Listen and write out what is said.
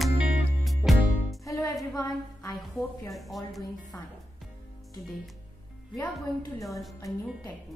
Hello everyone, I hope you are all doing fine. Today, we are going to learn a new technique.